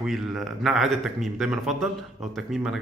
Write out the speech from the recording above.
بناء اعاده تكميم. دايما أفضل لو التكميم ما.